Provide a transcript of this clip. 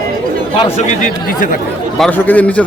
1200 KG নিচে থাকবে। 1200 কেজির নিচে।